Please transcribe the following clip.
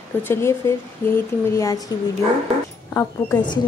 तो चलिए फिर यही थी मेरी आज की वीडियो। आपको कैसी